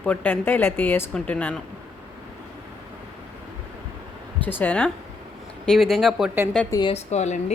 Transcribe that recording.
పొట్టంతా ఇలా తీయేసుకుంటున్నాను. చూసారా, ఈ విధంగా పొట్టంతా తీయేసుకోవాలండి.